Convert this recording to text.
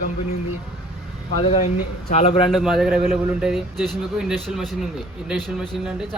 Company ఉంది. మా దగ్గర అన్ని చాలా బ్రాండ్ మా దగ్గర అవైలబుల్ ఉంటుంది. వచ్చేసి మీకు ఇండస్ట్రియల్ మషిన్ ఉంది. ఇండస్ట్రియల్ మషిన్ అంటే.